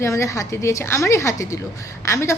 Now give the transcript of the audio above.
আমাদের হাতে দিয়েছে, আমারই হাতে দিল। আমি তখন।